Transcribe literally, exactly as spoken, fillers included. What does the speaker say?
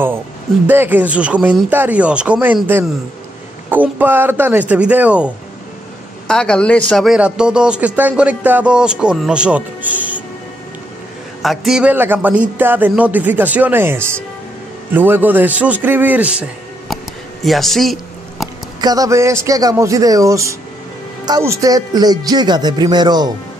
Dejen sus comentarios, comenten, compartan este video. Háganle saber a todos que están conectados con nosotros. Activen la campanita de notificaciones luego de suscribirse. Y así, cada vez que hagamos videos, a usted le llega de primero.